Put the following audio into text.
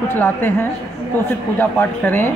कुछ लाते हैं तो सिर्फ पूजा पाठ करें।